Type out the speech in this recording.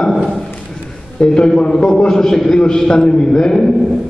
Το οικονομικό κόστος της εκδήλωσης ήταν 0.